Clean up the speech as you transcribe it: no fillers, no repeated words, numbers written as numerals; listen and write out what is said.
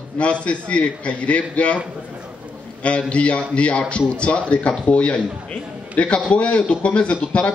Na Cecile Kayirebwa ntiyacutsa. Reka twoyayo, reka twoyayo, dukomeze dutara.